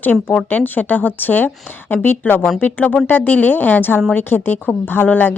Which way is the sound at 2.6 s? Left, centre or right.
Left.